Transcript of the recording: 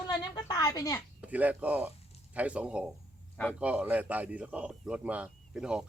เลยเนี่ยมันก็ตายไปเนี่ย ทีแรกก็ใช้สองห่อมันก็แร่ตายดีแล้วก็ลดมาเป็นห่อ